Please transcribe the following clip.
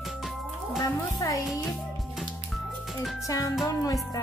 Vamos a ir echando nuestra